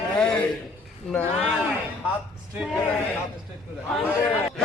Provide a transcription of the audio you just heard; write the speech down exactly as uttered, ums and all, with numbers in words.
Eight, nine. হাত straight করে রাখেন, হাত স্ট্রেট করে রাখেন।